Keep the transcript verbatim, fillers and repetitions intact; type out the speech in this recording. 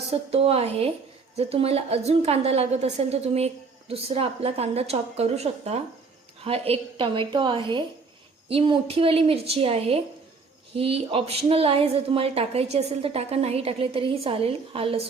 असं तो आहे. जर तुम्हाला अजून कांदा लागत असेल तर तुम्ही एक दुसरा आपला कांदा चॉप करू शकता. हा एक टोमॅटो आहे. ही मोठीवाली मिरची आहे, ही ऑप्शनल आहे. जर तुम्हाला टाकायची असेल तर टाका, नाही टाकले तरीही चालेल. हा लसूण.